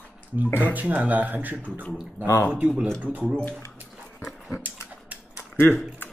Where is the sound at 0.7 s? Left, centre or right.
Right.